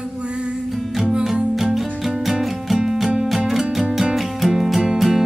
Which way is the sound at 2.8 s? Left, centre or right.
Centre.